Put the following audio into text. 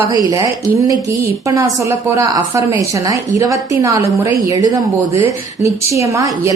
வகையில இன்னைக்கு இப்ப நான் சொல்ல போற அஃபர்மேஷனை 24 முறை எழுதும் போது நிச்சயமா.